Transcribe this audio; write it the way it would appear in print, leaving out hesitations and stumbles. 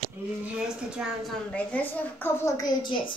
And here's the drowned zombie. There's a couple of Goo Jit.